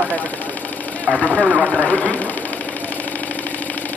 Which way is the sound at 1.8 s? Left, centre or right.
Left.